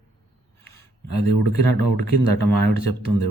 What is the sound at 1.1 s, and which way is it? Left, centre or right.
Speech, right.